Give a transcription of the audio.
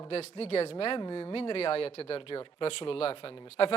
Abdestli gezmeye mümin riayet eder diyor Resulullah Efendimiz.